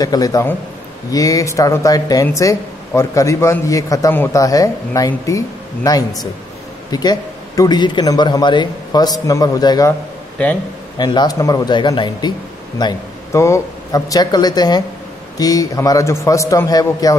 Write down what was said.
Check कर लेता हूँ। ये स्टार्ट होता है 10 से और करीबन ये ख़त्म होता है 99 से, ठीक है। 2 डिजिट के नंबर हमारे फर्स्ट नंबर हो जाएगा 10 and last number हो जाएगा 99। तो अब चेक कर लेते हैं कि हमारा जो फर्स्ट टर्म है वो क्या हो।